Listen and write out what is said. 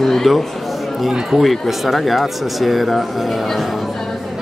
Nudo in cui questa ragazza si era